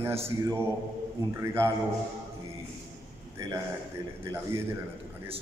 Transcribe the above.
Ha sido un regalo de la vida y de la naturaleza.